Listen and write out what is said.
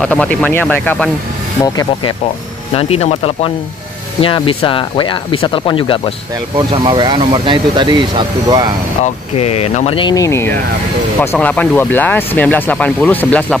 Otomotif Mania mereka pan mau kepo-kepo. Nanti nomor teleponnya bisa WA, bisa telepon juga, Bos. Telepon sama WA nomornya itu tadi satu doang. Oke, nomornya ini nih. Ya, betul. 0812 1980 11.